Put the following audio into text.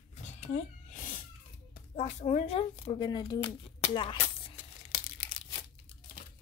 Okay. Last oranges, we're gonna do last.